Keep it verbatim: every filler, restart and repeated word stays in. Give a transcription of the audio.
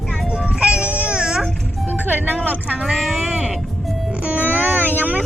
แค่นี้เหรอ เพิ่งเคยนั่งรถครั้งแรก อ่ายังไม่